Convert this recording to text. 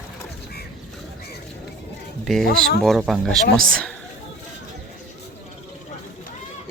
বেশ বড় পাঙ্গাস মাছ।